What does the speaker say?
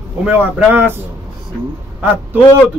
O meu abraço a todos.